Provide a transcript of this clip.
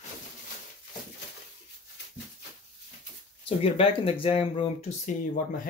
So we are back in the exam room to see what my